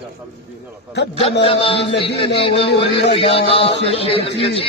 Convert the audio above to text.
قدم للمدينة وللرياضة الشيء الكثير.